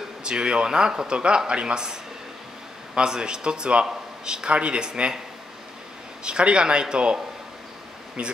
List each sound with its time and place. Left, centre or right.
0.2 s speech: right
6.2 s speech: right
8.2 s speech: right